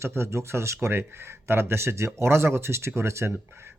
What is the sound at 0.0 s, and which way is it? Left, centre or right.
Speech, right.